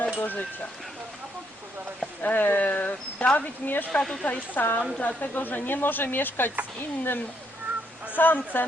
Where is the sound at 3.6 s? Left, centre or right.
Left.